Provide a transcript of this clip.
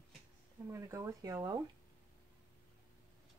I'm going to go with yellow.